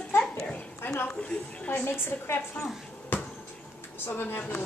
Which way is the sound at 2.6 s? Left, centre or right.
Left.